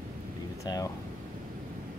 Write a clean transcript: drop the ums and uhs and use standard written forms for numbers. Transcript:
Beaver tail.